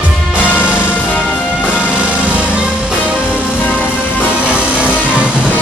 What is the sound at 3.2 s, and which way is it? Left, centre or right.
Music, left.